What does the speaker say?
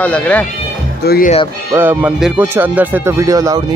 लग रहा है। तो ये है मंदिर, कुछ अंदर से तो वीडियो अलाउड नहीं।